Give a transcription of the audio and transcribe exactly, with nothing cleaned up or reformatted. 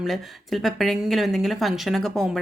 നമ്മൾ ചിലപ്പോൾ എപ്പോഴെങ്കിലും എന്തെങ്കിലും ഫംഗ്ഷനൊക്കെ പോകുമ്പോൾ.